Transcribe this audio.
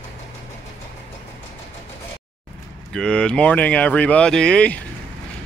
Good morning, everybody.